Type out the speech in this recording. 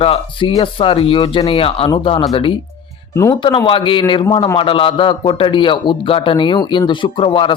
CSR ಯೋಜನೆಯ ಅನುದಾನದಡಿ ನೂತನವಾಗಿ ನಿರ್ಮಾಣ ಮಾಡಲಾದ ಕೊಠಡಿಯ ಉದ್ಘಾಟನೆಯು ಇಂದು ಶುಕ್ರವಾರ.